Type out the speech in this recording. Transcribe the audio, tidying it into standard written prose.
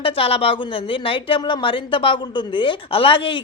అంటే చాలా బాగుందండి. నైట్ టైమ్ లో మరింత బాగుంటుంది. అలాగే ఈ